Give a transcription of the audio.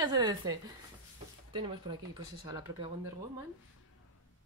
De DC. Tenemos por aquí, pues eso, a la propia Wonder Woman.